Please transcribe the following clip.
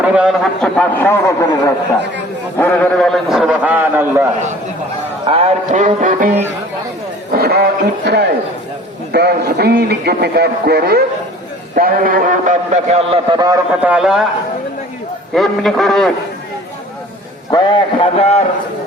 পরিমাণ হচ্ছে 500 বছরের রাস্তা। জোরে জোরে বলেন সুবহানাল্লাহ। আর কেউ যদি স্ব ইচ্ছায় 10 দিন ইতিকাফ করে, তাহলে ওই বান্দাকে আল্লাহ তাবারক ওয়া তাআলা এমনি করে কয়েক হাজার।